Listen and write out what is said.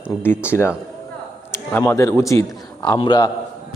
দিচ্ছি না। আমাদের উচিত আমরা।